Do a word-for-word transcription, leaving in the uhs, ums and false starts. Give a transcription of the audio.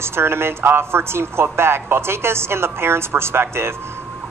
Tournament uh, for Team Quebec. Well, take us in the parents' perspective.